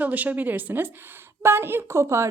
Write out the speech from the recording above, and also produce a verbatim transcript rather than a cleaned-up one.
Çalışabilirsiniz. Ben ilk kopardığım